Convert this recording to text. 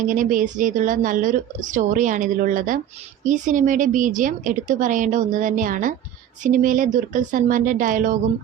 Base ചെയ്തുള്ള നല്ലൊരു സ്റ്റോറിയാണ് ഇതിലുള്ളത്. ഈ സിനിമയുടെ BGM എടുത്തു പറയേണ്ട ഒന്ന് തന്നെയാണ്. സിനിമയിലെ ദുൽഖർ സൽമാന്റെ ഡയലോഗും.